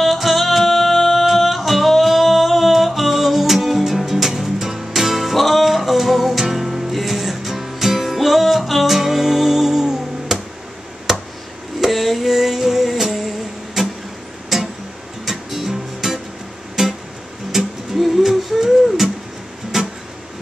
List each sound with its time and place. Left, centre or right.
0.0 s music: centre
11.1 s a sound: centre
11.8 s music: centre
13.8 s vehicle: centre
14.5 s music: centre